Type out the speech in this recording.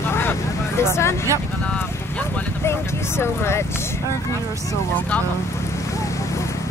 This one? Yep. Thank you so much. Oh, you're so welcome.